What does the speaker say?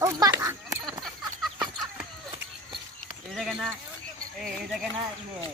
এই জায়গায় না, এই জায়গায় না ইয়ে।